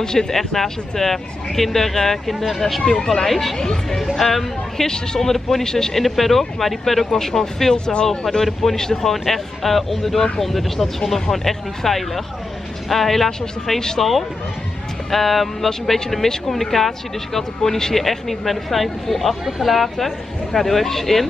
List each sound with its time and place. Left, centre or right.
0.0 s speech: left
0.3 s speech: centre
4.7 s speech: left
5.9 s speech: centre
7.7 s speech: left
9.1 s speech: centre
17.9 s speech: centre